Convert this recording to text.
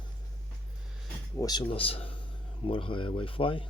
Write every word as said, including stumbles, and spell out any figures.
Ось у нас моргає Wi-Fi.